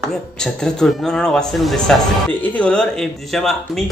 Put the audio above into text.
Voy a chastrar todo el... No, no, no, va a ser un desastre. Este color se llama Mi.